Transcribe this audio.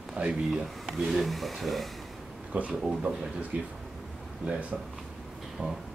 IV Valium, but because the old dog, I just give less.